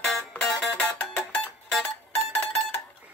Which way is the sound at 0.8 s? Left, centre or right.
Left.